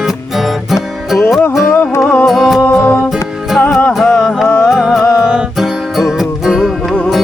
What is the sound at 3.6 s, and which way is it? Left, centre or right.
Music, left.